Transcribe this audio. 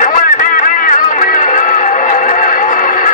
20 dBs on.